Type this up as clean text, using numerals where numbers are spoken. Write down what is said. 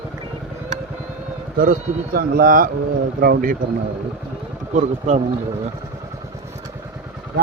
तरच तुम्ही चांगला ग्राउंड हे करणार. पोरगं प्रामाणिक बघा.